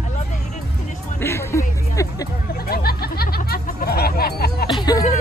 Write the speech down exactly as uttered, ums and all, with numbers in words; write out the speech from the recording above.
I love that you didn't finish one before you ate the other.